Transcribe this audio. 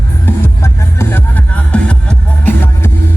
ไปนักเล่นแล้วนะไปนักพวงมาลัย